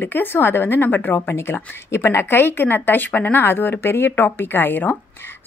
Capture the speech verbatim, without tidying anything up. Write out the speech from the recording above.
இருக்குது. ஸோ அதை வந்து நம்ம ட்ரா பண்ணிக்கலாம். இப்போ நான் கைக்கு நான் டச் பண்ணேன்னா அது ஒரு பெரிய டாபிக் ஆயிரும்.